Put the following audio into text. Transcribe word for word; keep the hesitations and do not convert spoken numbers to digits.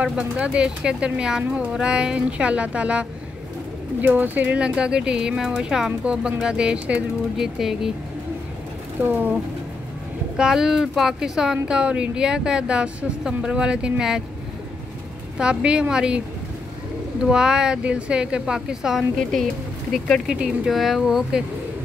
और बांग्लादेश के दरमियान हो रहा है। इंशाअल्लाह ताला जो श्रीलंका की टीम है वो शाम को बांग्लादेश से ज़रूर जीतेगी। तो कल पाकिस्तान का और इंडिया का दस सितंबर वाले दिन मैच, तब भी हमारी दुआ है दिल से कि पाकिस्तान की टीम, क्रिकेट की टीम जो है वो कि।